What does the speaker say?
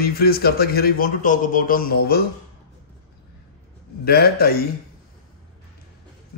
Rephrase کرتا کہ here I want to talk about a novel that I